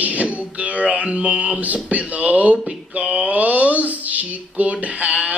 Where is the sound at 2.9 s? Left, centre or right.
Right.